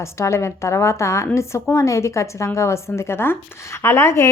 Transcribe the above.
కష్టాల తర్వాత నీ సుఖం అనేది ఖచ్చితంగా వస్తుంది కదా. అలాగే.